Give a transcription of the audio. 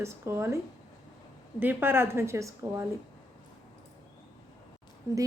చేసుకోవాలి. దీపారాధన చేసుకోవాలి.